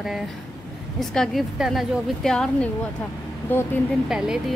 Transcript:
इसका गिफ्ट है ना जो अभी तैयार नहीं हुआ था, 2-3 दिन पहले दिया।